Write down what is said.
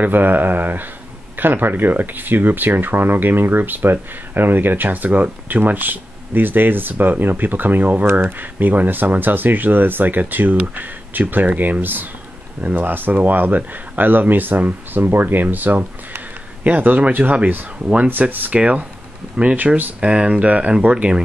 Of a kind of part of a few groups here in Toronto, gaming groups, but I don't really get a chance to go out too much these days. It's about, you know, people coming over, me going to someone's house. Usually it's like a two player games in the last little while, but I love me some board games. So yeah, those are my two hobbies: 1/6 scale miniatures and board gaming.